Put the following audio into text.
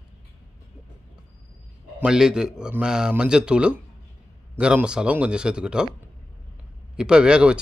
மஞ்சத்தூளும் கரம் மசாலாவும் கொஞ்சம் சேர்த்துக்கிட்டோம். இப்போ வேக வச்சு.